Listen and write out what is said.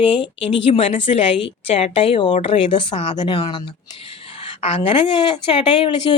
എനിക്ക് മനസ്സിലായി ചേട്ടായി ഓർഡർ ചെയ്ത സാധനമാണെന്ന്. അങ്ങനെ ഞാൻ ചേട്ടായിയെ വിളിച്ച്.